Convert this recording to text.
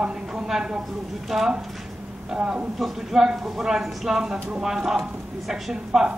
Lingkungan 20 juta untuk tujuan kuburan Islam dan perumahan am di Seksyen 4.